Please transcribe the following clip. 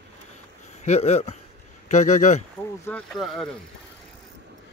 Yep, yep. Go, go, go. What was that, Adam?